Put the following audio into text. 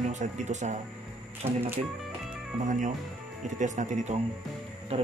Nyo dito sa channel natin. Abangan nyo, ititest natin itong.